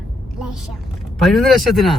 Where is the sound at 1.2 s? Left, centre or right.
Centre.